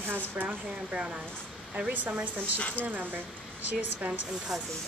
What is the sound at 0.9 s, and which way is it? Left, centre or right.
Speech, right.